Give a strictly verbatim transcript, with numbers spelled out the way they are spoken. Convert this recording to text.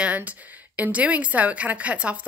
And in doing so, it kinda cuts off the